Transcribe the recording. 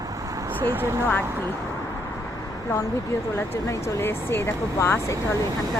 সেই জন্য আর কি লং ভিডিও তোলার জন্যই চলে এসেছি। এই দেখো বাস, এটা হলো এখানকার।